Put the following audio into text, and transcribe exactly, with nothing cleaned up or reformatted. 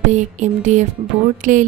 पे एक M D F board ले।